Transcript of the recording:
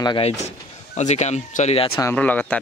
ल गाइज, अझै काम चलिरहेको छ हाम्रो लगातार।